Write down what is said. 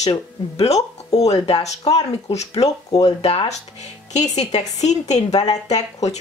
Blokkoldás, karmikus blokkoldást készítek szintén veletek, hogy